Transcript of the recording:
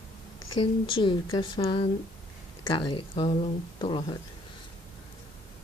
跟住吉返隔離個窿篤落去。